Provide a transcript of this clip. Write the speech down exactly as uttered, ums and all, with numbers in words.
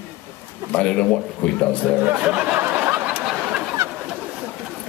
I don't know what the Queen does there, actually.